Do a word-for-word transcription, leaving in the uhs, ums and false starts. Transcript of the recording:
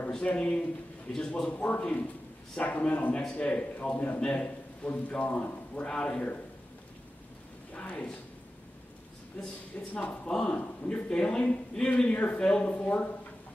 Representing, it just wasn't working. Sacramento, next day, calls me up, Mick, we're gone. We're out of here. Guys, this, it's not fun. When you're failing, you even here failed before?